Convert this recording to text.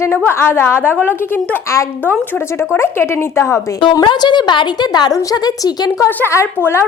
নেবো আদা। আদাগুলোকে কিন্তু একদম ছোট ছোট করে কেটে নিতে হবে। তোমরাও যদি বাড়িতে দারুণ স্বাদের চিকেন কষা আর পোলাও।